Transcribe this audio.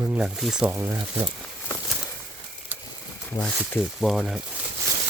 บิ่งหลังที่สองนะครับพี่น้อง ว่าสิถืกบอนะครับ